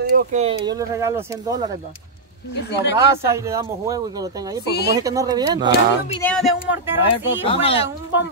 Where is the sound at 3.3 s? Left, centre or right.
Centre.